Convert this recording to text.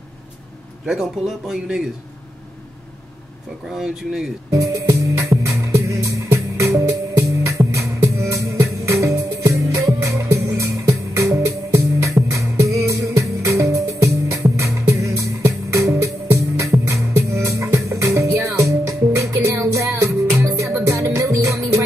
Drake gonna pull up on you niggas. Fuck wrong with you niggas. Yo, thinking out loud, I must have about a million on me right.